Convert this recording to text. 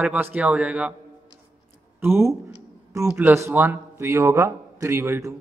पास क्या हो जाएगा, 2 2 प्लस 1, तो ये होगा 3/2।